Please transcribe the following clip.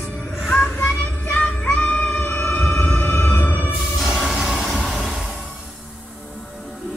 I'm gonna jump him!